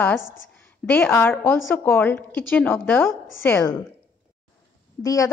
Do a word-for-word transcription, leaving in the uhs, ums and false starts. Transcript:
They are also called kitchen of the cell. The other